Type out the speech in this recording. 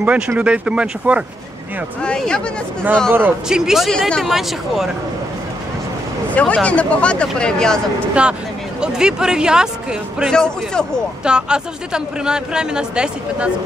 Менше людей, тим менше хворих? Я би не сказала. Наоборот. Чим більше людей, тим менше хворих. Сьогодні небагато перев'язок. Та дві перев'язки, в принципі. Усього. Та, а завжди там принаймні нас 10-15.